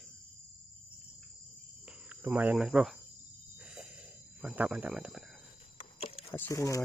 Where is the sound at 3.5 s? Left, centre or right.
Centre.